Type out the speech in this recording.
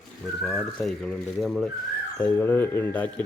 ഒരുപാട് തൈകളുണ്ട്. ഇത് നമ്മൾ തൈകൾ ഉണ്ടാക്കി.